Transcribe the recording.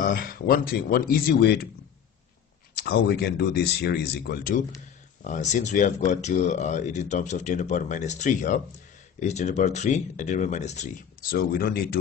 One easy way how we can do this here is equal to, since we have got to it in terms of 10 to the power minus 3 here, is 10 to the power 3 and 10 to the power minus 3. So we don't need to.